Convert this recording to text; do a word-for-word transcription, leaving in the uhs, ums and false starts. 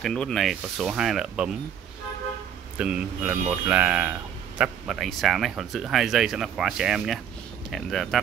Cái nút này có số hai là bấm từng lần một là tắt bật ánh sáng này, còn giữ hai giây sẽ là khóa trẻ em nhé. Hẹn giờ tắt.